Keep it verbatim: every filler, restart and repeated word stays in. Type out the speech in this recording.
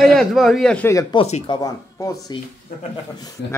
Fejezd be a hülyeséget, poszika van. Poszi.